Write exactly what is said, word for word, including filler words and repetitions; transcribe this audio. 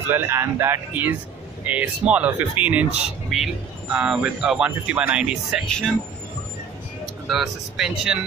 Well, and that is a smaller fifteen inch wheel uh, with a one fifty by ninety section. The suspension.